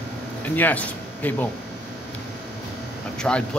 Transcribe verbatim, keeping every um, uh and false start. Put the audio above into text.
And yes, people, I've tried